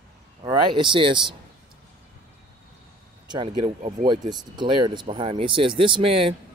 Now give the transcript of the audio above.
All right, it says, I'm trying to avoid this glare that's behind me. It says, this man